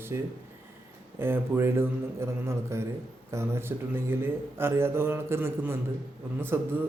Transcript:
പുഴയിൽ നിന്ന് ഇറങ്ങുന്ന ആൾക്കാർ. കാരണം വെച്ചിട്ടുണ്ടെങ്കിൽ അറിയാത്ത കുറേ ആൾക്കാർ നിൽക്കുന്നുണ്ട്. ഒന്ന് ശ്രദ്ധ.